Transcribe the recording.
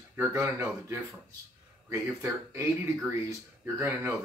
you're going to know the difference. Okay, if they're 80 degrees, you're going to know the